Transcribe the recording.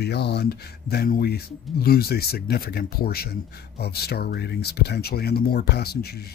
Beyond, then we lose a significant portion of star ratings potentially. And the more passengers